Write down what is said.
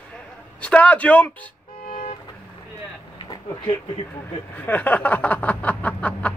Star jumps! Yeah. Look at people.